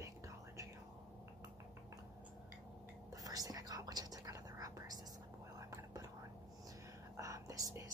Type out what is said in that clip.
Big Dollar Tree haul. The first thing I got, which I took out of the wrapper, is this lip oil I'm gonna put on. This is